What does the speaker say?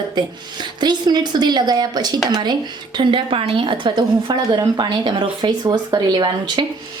30 minute સુધી લગાયા પછી તમારે ઠંડા પાણી અથવા તો હુંફાળા ગરમ પાણી તમારો ફેસ વોશ કરી લેવાનું છે.